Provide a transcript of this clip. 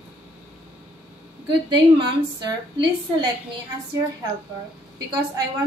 Good day, ma'am, sir. Please select me as your helper because I want